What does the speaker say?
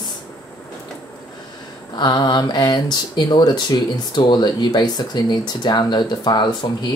And in order to install it, you basically need to download the file from here.